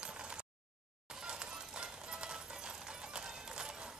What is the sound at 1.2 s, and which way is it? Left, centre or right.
Music, centre.